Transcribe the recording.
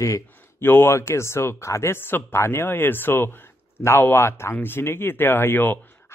여호와께서 가데스 바네아에서 나와 당신에게 대하여